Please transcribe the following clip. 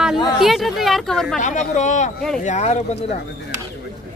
Theatre ಹತ್ರ ಯಾರು cover ಮಾಡ್ತಾರೆ ಹೇಳಿ? ಯಾರು ಬಂದಿಲ್ಲ.